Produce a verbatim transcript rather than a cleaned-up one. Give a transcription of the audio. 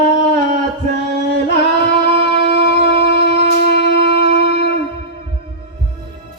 चला.